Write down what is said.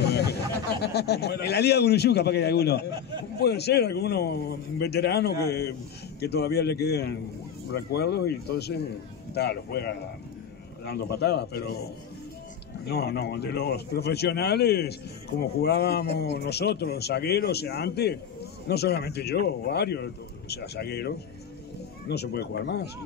En la Liga Guruyú capaz que hay alguno. Puede ser alguno, un veterano que todavía le queden recuerdos y entonces lo juega dando patadas, pero no, de los profesionales, como jugábamos nosotros, zagueros antes, no solamente yo, varios, o sea, zagueros, no se puede jugar más.